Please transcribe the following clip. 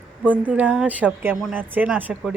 বন্ধুরা সব কেমন আছেন? আশা করি।